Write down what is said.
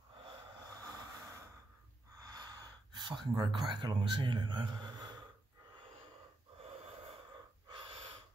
Fucking great crack along the ceiling, man.